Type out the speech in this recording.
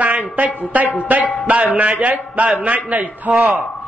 យបន្តិចបន្តិចបន្តិច ដោយអំណាចអី? ដោយអំណាចនៃធម៌។